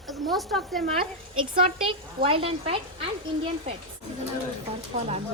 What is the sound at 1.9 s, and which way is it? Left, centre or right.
Speech, centre.